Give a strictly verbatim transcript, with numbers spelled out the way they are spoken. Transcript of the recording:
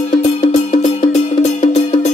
(no speech)